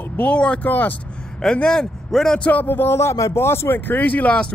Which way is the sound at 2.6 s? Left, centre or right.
Left.